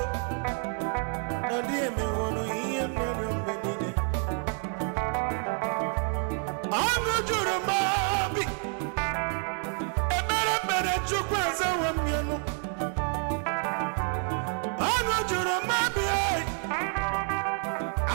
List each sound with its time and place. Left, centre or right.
0.8 s music: right
5.0 s music: right
10.1 s music: centre